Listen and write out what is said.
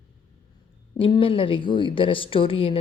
ನಿಮ್ಮೆಲ್ಲರಿಗೂ ಇದರ ಸ್ಟೋರಿ.